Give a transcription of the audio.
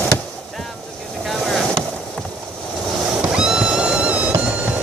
Sam, look at the camera.